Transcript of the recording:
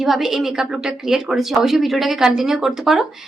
কিভাবে এই মেকআপ লুকটা ক্রিয়েট করেছি অবশ্যই ভিডিওটাকে কন্টিনিউ করতে পারো।